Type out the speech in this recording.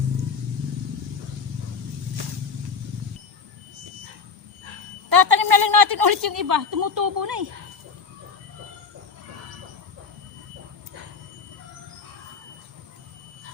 Tatanim na lang natin ulit yung iba. Tumutubo na eh.